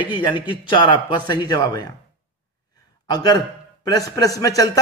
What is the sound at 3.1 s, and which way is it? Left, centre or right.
A man's voice, centre.